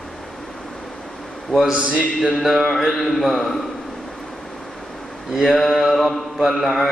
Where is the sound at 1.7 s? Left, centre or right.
Right.